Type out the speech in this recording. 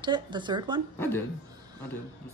It, the third one? I did. I did.